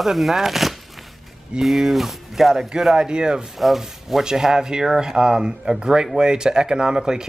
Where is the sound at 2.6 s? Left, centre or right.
Centre.